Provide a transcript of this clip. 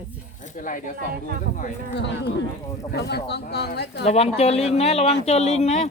ไม่เป็นไรเดี๋ยวส่องดูสักหน่อยนะ เอามากองกองไว้ก่อน ระวังเจอลิงนะ ระวังเจอลิงนะ